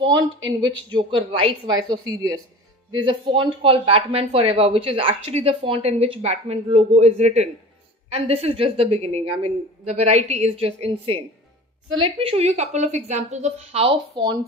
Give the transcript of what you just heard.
Font in which Joker writes "Why So Serious." There's a font called Batman Forever, which is actually the font in which Batman logo is written. And this is just the beginning. I mean, the variety is just insane. So let me show you a couple of examples of how fonts